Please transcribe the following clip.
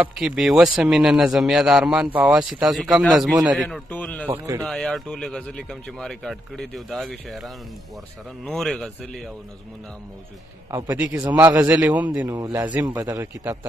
کې بې وسه مینه نظم یا د ارمان په اواز چې تاسو کم نظمونه دي؟ نو ټول نظمونه یا ټول غزلې کوم چې ما ریکارډ کړي دي او د هغې شاعرانو ورسره نورې غزلې او نظمونه هم موجود دي. او په دې کې زما غزلې هم دي، نو لازم به دغه کتاب.